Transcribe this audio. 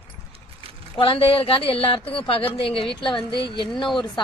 குழந்தைகளுக்காண்டி எல்லாத்துக்கும் பகிர்ந்து எங்கள் வீட்டில் வந்து என்ன ஒரு.